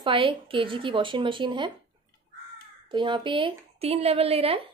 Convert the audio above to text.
5 kg की washing machine है। तो यहाँ पे 3 लेवल ले रहा है।